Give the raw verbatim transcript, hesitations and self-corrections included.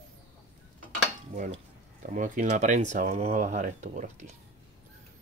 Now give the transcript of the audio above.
Bueno, estamos aquí en la prensa, vamos a bajar esto por aquí.